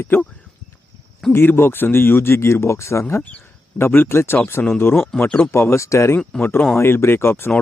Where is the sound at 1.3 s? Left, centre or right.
Left.